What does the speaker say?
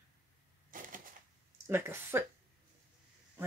Like a foot.